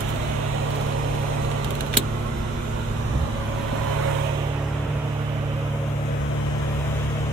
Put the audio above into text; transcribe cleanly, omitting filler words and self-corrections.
(no speech)